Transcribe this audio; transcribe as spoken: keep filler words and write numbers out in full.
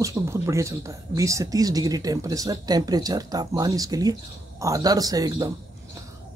उस पर बहुत बढ़िया चलता है। बीस से तीस degree temperature temperature तापमान इसके लिए आदर्श है एकदम।